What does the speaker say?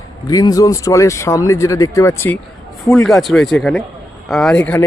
Green zone স্টলের সামনে যেটা দেখতে পাচ্ছি ফুল গাছ রয়েছে এখানে। আর এখানে।